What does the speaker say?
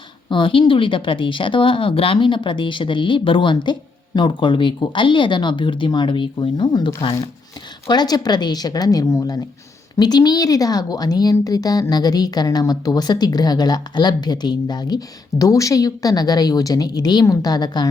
ಹಿಂದುಳಿದ ಪ್ರದೇಶ ಅಥವಾ ಗ್ರಾಮೀಣ ಪ್ರದೇಶದಲ್ಲಿ ಬರುವಂತೆ ನೋಡಿಕೊಳ್ಬೇಕು, ಅಲ್ಲಿ ಅದನ್ನು ಅಭಿವೃದ್ಧಿ ಮಾಡಬೇಕು ಎನ್ನುವ ಒಂದು ಕಾರಣ. ಕೊಳಚೆ ಪ್ರದೇಶಗಳ ನಿರ್ಮೂಲನೆ. ಮಿತಿಮೀರಿದ ಹಾಗೂ ಅನಿಯಂತ್ರಿತ ನಗರೀಕರಣ ಮತ್ತು ವಸತಿ ಗೃಹಗಳ ಅಲಭ್ಯತೆಯಿಂದಾಗಿ ದೋಷಯುಕ್ತ ನಗರ ಯೋಜನೆ ಇದೇ ಮುಂತಾದ ಕಾರಣ.